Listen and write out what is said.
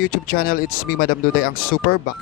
YouTube channel. It's me, Madam Duday, ang Super Back.